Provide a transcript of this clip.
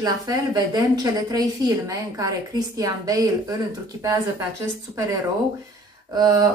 La fel, vedem cele trei filme în care Christian Bale îl întruchipează pe acest supererou.